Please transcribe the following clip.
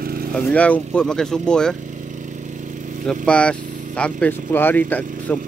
Alhamdulillah rumput makin subur ya. Selepas hampir 10 hari tak